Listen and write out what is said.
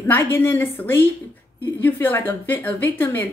Not getting any sleep. You feel like a victim in